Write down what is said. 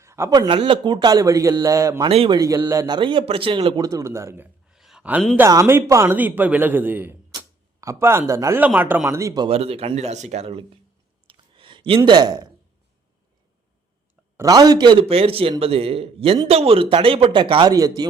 அப்போ நல்ல கூட்டாளி வழிகளில், மனை வழிகளில் நிறைய பிரச்சனைகளை கொடுத்துக்கிட்டு இருந்தாருங்க. அந்த அமைப்பானது இப்போ விலகுது. அப்போ அந்த நல்ல மாற்றமானது இப்போ வருது கன்னிராசிக்காரர்களுக்கு. இந்த ராகு கேது பெயர்ச்சி என்பது எந்த ஒரு தடைப்பட்ட காரியத்தையும்